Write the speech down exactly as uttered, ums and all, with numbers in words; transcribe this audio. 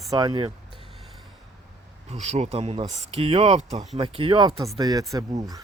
Сані. Ну, що там у нас? Київавто. На Київавто, здається, був.